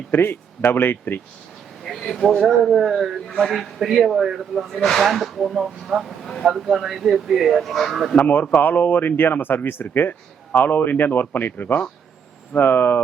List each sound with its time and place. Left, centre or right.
0.1 s speech: left
1.8 s a sound: centre
2.3 s a man's voice: centre
3.3 s a man's voice: centre
3.8 s a man's voice: centre
4.7 s a man's voice: centre
8.3 s a man's voice: left